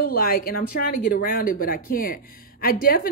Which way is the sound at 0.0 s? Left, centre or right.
Left.